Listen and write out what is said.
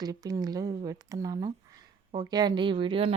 క్లిప్పింగ్లు పెడుతున్నాను. ఓకే అండి, ఈ వీడియో.